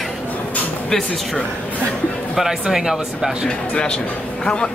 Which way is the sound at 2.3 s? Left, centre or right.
Centre.